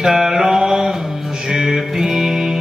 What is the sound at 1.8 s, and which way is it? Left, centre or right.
Music, centre.